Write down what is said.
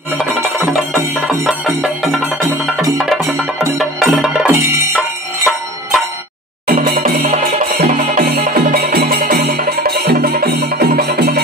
(no speech)